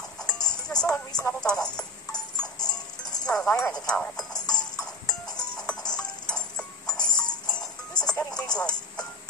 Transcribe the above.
You're so unreasonable, Donna. You're a liar and a coward. This is getting dangerous.